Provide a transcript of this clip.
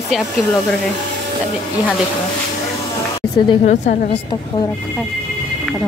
आपके ब्लॉगर है, यहाँ देख रहे हो, ऐसे देख रहे हो सारा रास्ता खोल रखा है। और।